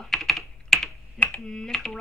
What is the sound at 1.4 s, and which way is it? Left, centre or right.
Speech, centre.